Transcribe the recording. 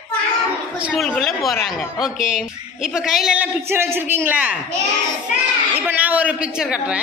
ஸ்கூலுக்குள்ளே போகிறாங்க. ஓகே, இப்போ கையிலெல்லாம் பிக்சர் வச்சுருக்கீங்களா? இப்போ நான் ஒரு பிக்சர் கட்டுறேன்.